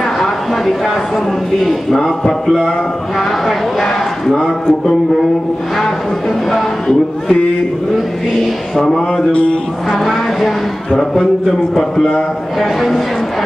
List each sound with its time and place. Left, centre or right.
1.6 s a man's voice: centre
6.9 s a man's voice: centre
9.3 s mantra: left
9.8 s speech: centre
12.5 s speech: centre